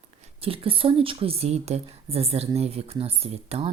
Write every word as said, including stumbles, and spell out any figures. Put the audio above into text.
Тільки сонечко зійде, зазирне в вікно світанок.